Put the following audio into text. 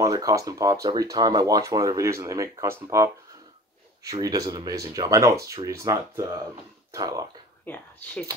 One of their custom pops. Every time I watch one of their videos and they make a custom pop, Cherie does an amazing job. I know it's Cherie, it's not Tylock. Yeah, she's.